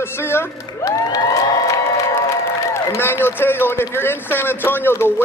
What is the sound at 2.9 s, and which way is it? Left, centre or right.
A man's voice, left.